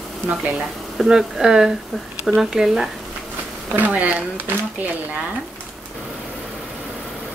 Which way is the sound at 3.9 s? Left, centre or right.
Right.